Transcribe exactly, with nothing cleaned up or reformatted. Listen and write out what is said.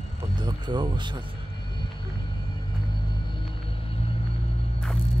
Odakle ovo sad?